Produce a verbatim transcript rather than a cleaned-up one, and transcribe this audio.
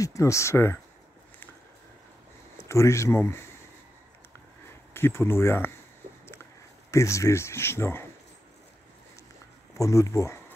S turizmom, ki ponuja petzvezdično ponudbo.